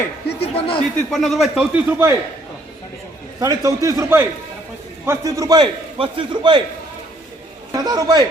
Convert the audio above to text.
33, 50. 33, 50 रुपये, 34 रुपये, 34.5 रुपये, 35 रुपये, 35 रुपये, 1000 रुपये.